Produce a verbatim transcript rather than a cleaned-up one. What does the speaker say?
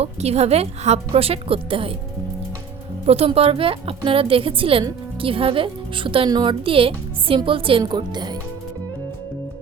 কিভাবে half crochet করতে হয়। প্রথম পর্বে আপনারা দেখেছিলেন কিভাবে সুতায় নট দিয়ে সিম্পল চেন করতে হয়।